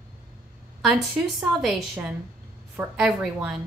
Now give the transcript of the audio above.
Unto salvation for everyone.